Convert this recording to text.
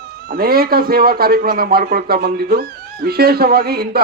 ಅನೇಕ ಸೇವಾ ಕಾರ್ಯಕ್ರಮವನ್ನು ಮಾಡಿಕೊಳ್ತಾ ಬಂದಿದ್ದು, ವಿಶೇಷವಾಗಿ ಇಂಥ.